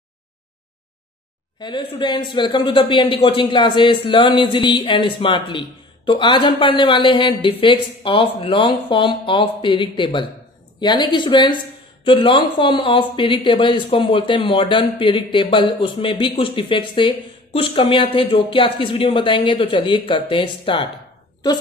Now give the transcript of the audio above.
Hello students, welcome to the PNT coaching classes, learn easily and smartly. तो आज हम पढ़ने वाले हैं defects of long form of periodic table, यानी कि स्टूडेंट्स जो long form of periodic table है जिसको हम बोलते हैं modern periodic table, उसमें भी कुछ डिफेक्ट्स थे, कुछ कमियां थे जो कि आज की इस वीडियो में बताएंगे। तो चलिए करते हैं स्टार्ट। तो